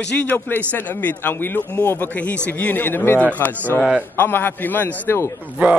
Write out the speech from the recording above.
Jorginho plays centre mid and we look more of a cohesive unit in the middle, cuz. So I'm a happy man still. Bro.